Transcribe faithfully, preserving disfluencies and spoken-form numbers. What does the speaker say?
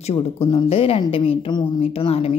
കൊടുക്കുന്നുണ്ട്. രണ്ട് മീറ്റർ, മൂന്ന് മീറ്റർ, നാല് മീറ്റർ.